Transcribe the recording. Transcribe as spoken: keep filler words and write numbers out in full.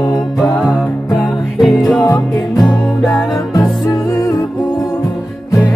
Baba elok ilmu dalam bersebu.